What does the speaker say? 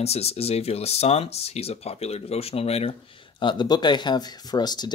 Francis Xavier Lasance. He's a popular devotional writer. The book I have for us today